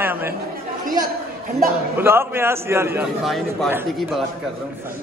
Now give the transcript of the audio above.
हमें व्लॉग में यार यार। भाई ने पार्टी की बात कर रहा हूँ।